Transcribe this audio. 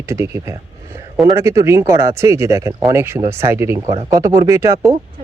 একটু দেখি ভাইয়া, ওনারা কিন্তু রিং করা আছে, এই যে দেখেন অনেক সুন্দর সাইডে রিং করা। কত পড়বে এটা আপু?